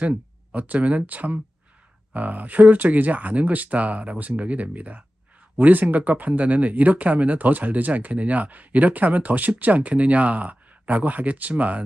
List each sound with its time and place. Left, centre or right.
0.0 s speech: right